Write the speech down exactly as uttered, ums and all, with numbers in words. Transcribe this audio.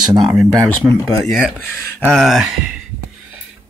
It's an utter embarrassment, but yeah. Uh,